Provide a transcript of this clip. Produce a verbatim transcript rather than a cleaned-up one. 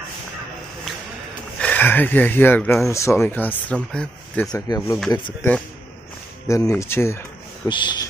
यही अड़गड़ानंद स्वामी का आश्रम है, जैसा कि आप लोग देख सकते हैं। इधर नीचे कुछ।